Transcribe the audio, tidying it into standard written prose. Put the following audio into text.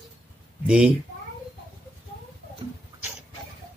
D.